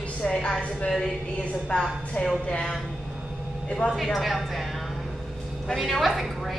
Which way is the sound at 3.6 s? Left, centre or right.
Left.